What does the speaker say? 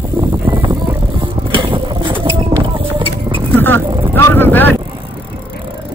That would have been bad.